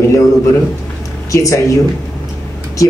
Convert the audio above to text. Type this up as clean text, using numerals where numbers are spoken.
ल्याउनु पर्यो, के चाहियो, के।